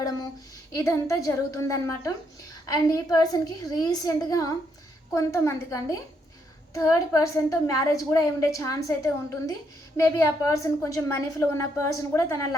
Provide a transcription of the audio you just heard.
ఇదంతా జరుగుతుందన్నమాట. అండ్ ఈ పర్సన్కి రీసెంట్గా కొంతమందికి అండి థర్డ్ పర్సన్తో మ్యారేజ్ కూడా అయి ఉండే ఛాన్స్ అయితే ఉంటుంది. మేబీ ఆ పర్సన్ కొంచెం మనీ ఫ్లో ఉన్న పర్సన్ కూడా తన